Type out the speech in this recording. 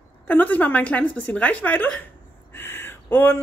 Dann nutze ich mal mein kleines bisschen Reichweite und